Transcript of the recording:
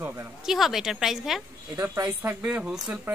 হবে না। কি হবে এটার প্রাইস ভাইয়া? এটার প্রাইস থাকবে হোলসেল প্রাইস।